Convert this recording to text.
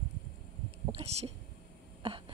お菓子。あ。